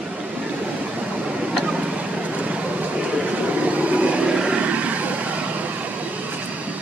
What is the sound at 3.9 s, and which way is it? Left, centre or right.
Vehicle, right.